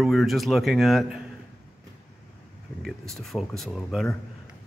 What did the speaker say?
We were just looking at, if I can get this to focus a little better.